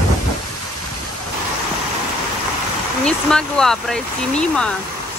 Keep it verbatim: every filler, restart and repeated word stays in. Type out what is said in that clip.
Не смогла пройти мимо.